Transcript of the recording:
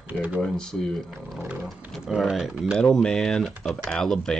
Yeah, go ahead and sleeve it. All right, Metal Man of Alabama.